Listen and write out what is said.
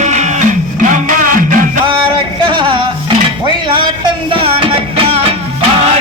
பாரக்கா ஒயிலாட்டம் தானக்கா.